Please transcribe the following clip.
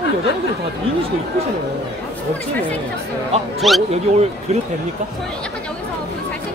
여자분들은 다 미인이시고 이쁘시네요. 멋지네. 아, 저 여기 올 그릇 됩니까? 저희 약간 여기서 그 잘생.